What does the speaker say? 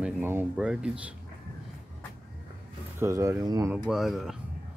Make my own brackets because I didn't want to buy the